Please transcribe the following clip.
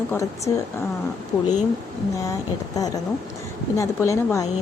കുറച്ച് പുളിയും ഞാൻ എടുത്തായിരുന്നു. പിന്നെ അതുപോലെ തന്നെ.